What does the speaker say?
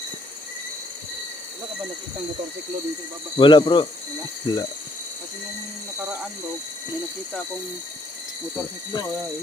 Wala ka ba nakitang motorsiklo dun sa ibaba? Wala, bro. Wala. Wala. Kasi nung nakaraan bro, may nakita akong motorsiklo.